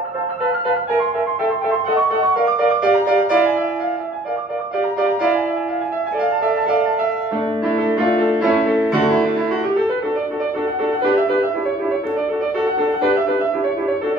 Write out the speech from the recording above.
(no speech)